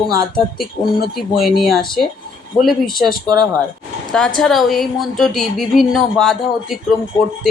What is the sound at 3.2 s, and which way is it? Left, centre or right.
Speech, centre.